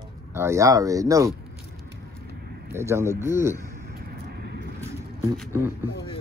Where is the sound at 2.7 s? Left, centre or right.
Centre.